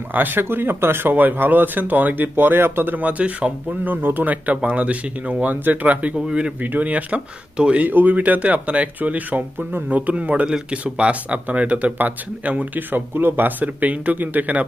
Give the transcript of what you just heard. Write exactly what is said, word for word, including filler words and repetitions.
আশা করি আপনারা সবাই ভালো আছেন। তো অনেকদিন পরে আপনাদের মাঝে সম্পূর্ণ নতুন একটা Bangladeshi Hino one J traffic ওবিবির video নিয়ে আসলাম। তো এই ওবিবিটাতে আপনারা অ্যাকচুয়ালি সম্পূর্ণ নতুন মডেলের কিছু বাস আপনারা এটাতে পাচ্ছেন, এমনকি সবগুলো বাসের পেইন্টও কিন্তু এখানে।